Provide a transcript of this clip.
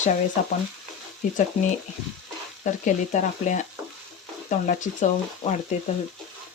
अशा वेळेस आपण ही चटणी जर केली तर आपल्या तोंडाची चव वाढते. तर.